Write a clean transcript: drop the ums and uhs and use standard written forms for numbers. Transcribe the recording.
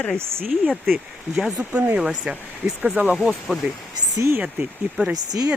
Пересіяти, я зупинилася і сказала: Господи, сіяти і пересіяти.